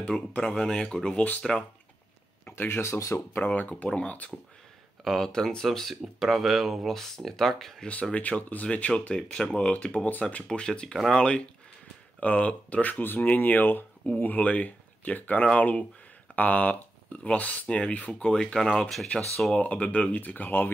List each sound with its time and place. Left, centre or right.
0.3 s speech: centre
1.4 s speech: centre
2.5 s speech: left
3.0 s speech: left
3.3 s speech: left
5.0 s speech: centre
7.8 s speech: left
19.1 s speech: left